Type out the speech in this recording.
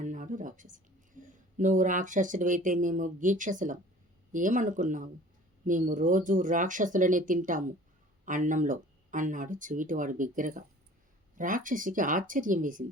అన్నాడు రాక్షసుడు. నువ్వు రాక్షసుడివైతే మేము గీక్షసులం. ఏమనుకున్నావు? మేము రోజూ రాక్షసులనే తింటాము అన్నంలో అన్నాడు చెవిటివాడు బిగ్గరగా. రాక్షసికి ఆశ్చర్యం వేసింది.